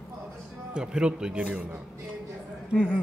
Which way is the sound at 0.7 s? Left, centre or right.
Centre.